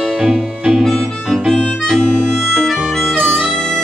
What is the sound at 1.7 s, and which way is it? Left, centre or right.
Harmonica, centre.